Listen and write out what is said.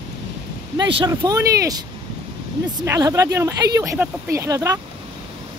ما يشرفونيش نسمع الهضرة ديالهم. اي وحده تطيح الهضرة.